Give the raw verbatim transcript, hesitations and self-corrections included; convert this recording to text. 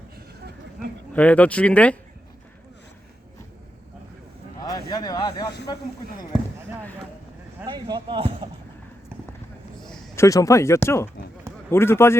왜, 너 죽인데? 아, 미안해. 아, 내가 신발끈 묶고 있어서 그래. 아니야, 아니야. 타이밍 좋았다. 저희 전판 이겼죠? 우리도 빠진.